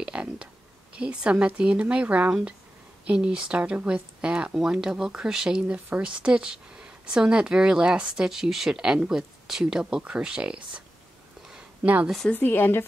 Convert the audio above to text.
End. Okay, so I'm at the end of my round, and you started with that one double crochet in the first stitch. So in that very last stitch, you should end with 2 double crochets. Now this is the end of